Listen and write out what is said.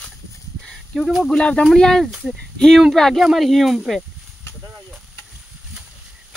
क्योंकि वो गुलाब जामुन यहाँ हीम पे आ गया, हमारी हीम पे।